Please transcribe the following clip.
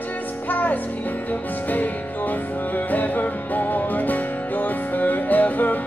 Pass, kingdoms fade, you're forevermore, you're forevermore.